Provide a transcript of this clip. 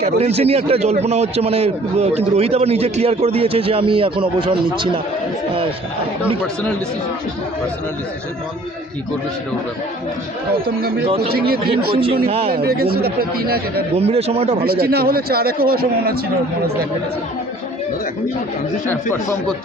Captaincy নিয়ে একটা জল্পনা হচ্ছে, মানে কিন্তু রোহিত আবার নিজে ক্লিয়ার করে দিয়েছে যে আমি এখন অবসর নিচ্ছি না। আপনি personal decision, personal decision, কী করবে সেটা ওর ব্যাপার। গৌতম গম্ভীরের কোচিং নিয়ে 3-0 নিউজিল্যান্ডের এগেনস্টে, তারপরে 3-1 এটা। গম্ভীরের সময়টা ভালো যাচ্ছে। বৃষ্টি না হলে 4-1 হওয়ার সম্ভাবনা ছিল মহারাজ দেখা। হ্যাঁ, পারফর্ম করতে।